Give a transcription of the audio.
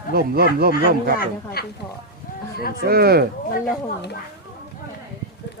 ล่มล่มล่มล่มครับผม นะคะคุณพ่อ เออ มันลง